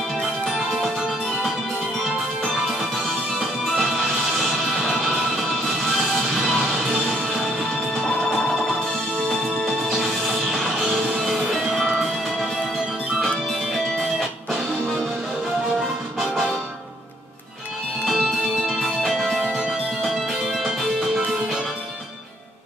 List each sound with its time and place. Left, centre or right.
0.2 s music: centre
3.3 s music: centre
6.1 s music: centre
9.3 s music: centre
15.8 s music: centre
18.2 s music: centre